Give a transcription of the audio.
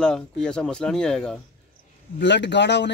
कोई ऐसा मसला नहीं आएगा। ब्लड गाढ़ा होने।